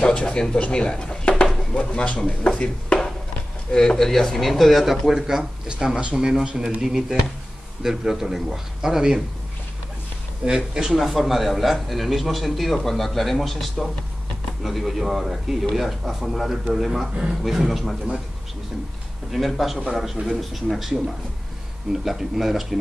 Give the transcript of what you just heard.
A 800.000 años, más o menos. Es decir, el yacimiento de Atapuerca está más o menos en el límite del protolenguaje. Ahora bien, es una forma de hablar. En el mismo sentido, cuando aclaremos esto, no digo yo ahora aquí, yo voy a formular el problema como dicen los matemáticos. Dicen, el primer paso para resolver esto es un axioma, una de las primeras.